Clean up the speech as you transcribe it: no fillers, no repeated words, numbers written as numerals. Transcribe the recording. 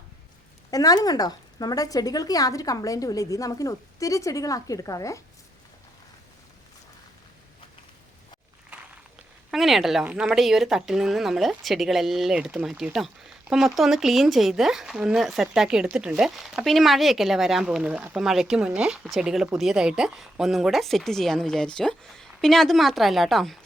എന്നാലും കണ്ടോ, നമ്മുടെ ചെടികൾക്ക് യാതൊരു കംപ്ലൈൻറ്റും ഇല്ല. ഇതിൽ നമുക്കിനി ഒത്തിരി ചെടികളാക്കി എടുക്കാവേ. അങ്ങനെയുണ്ടല്ലോ, നമ്മുടെ ഈ ഒരു തട്ടിൽ നിന്ന് നമ്മൾ ചെടികളെല്ലാം എടുത്ത് മാറ്റി കേട്ടോ. അപ്പോൾ മൊത്തം ഒന്ന് ക്ലീൻ ചെയ്ത് ഒന്ന് സെറ്റാക്കി എടുത്തിട്ടുണ്ട്. അപ്പോൾ ഇനി മഴയൊക്കെയല്ലേ വരാൻ പോകുന്നത്. അപ്പോൾ മഴയ്ക്ക് മുന്നേ ചെടികൾ പുതിയതായിട്ട് ഒന്നും കൂടെ സെറ്റ് ചെയ്യാമെന്ന് വിചാരിച്ചു. പിന്നെ അത് മാത്രമല്ല കേട്ടോ,